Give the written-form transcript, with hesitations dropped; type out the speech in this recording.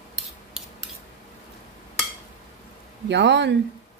Yon.